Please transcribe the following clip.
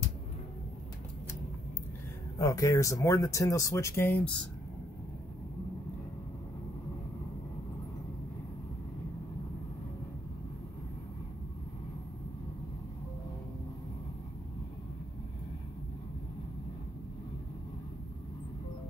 Okay, here's some more Nintendo Switch games.